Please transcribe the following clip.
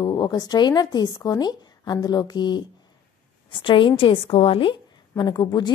ఒక స్ట్రెయినర్ తీసుకొని అందులోకి స్ట్రెయిన్ చేసుకోవాలి. మనకు.